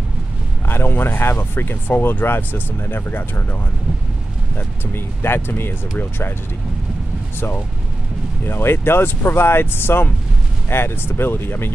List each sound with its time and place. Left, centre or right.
0.7 s speech: left
4.6 s speech: left
7.3 s speech: left